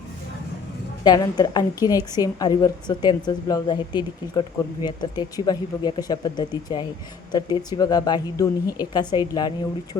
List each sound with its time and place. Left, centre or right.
1.0 s a woman's voice: centre